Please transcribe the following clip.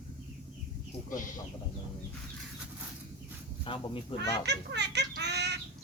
กูเกิลเข้าบ่ได้เลย อ้าว บ่มีพื้นเว้าติ